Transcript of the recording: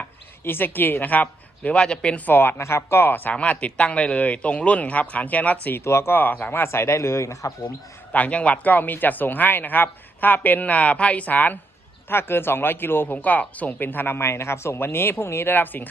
อิเซกินะครับ หรือว่าจะเป็นฟอร์ดนะครับ ก็สามารถติดตั้งได้เลย ตรงรุ่นครับขันแค่น็อต4ตัวก็สามารถใส่ได้เลยนะครับผมต่างจังหวัดก็มีจัดส่งให้นะครับ ถ้าเป็นภาคอีสานถ้าเกิน 200 กิโลผมก็ส่งเป็นธนามัยนะครับ ส่งวันนี้พรุ่งนี้ได้รับสิน